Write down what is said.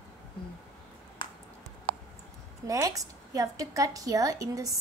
Next, you have to cut here in the